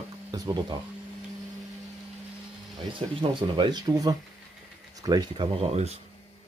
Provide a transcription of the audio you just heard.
Es wird der Tag. Weiß hätte ich noch so eine Weißstufe. Jetzt gleich die Kamera aus.